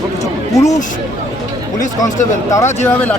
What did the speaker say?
কিছু পুরুষ police constable তারা যেভাবে।